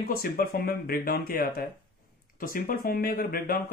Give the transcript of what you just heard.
इनको simple form में break down किया जाता है। तो सिंपल फॉर्म में अगर ब्रेक डाउन।